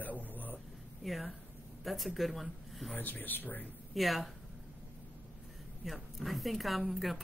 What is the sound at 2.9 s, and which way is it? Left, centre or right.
Speech, left.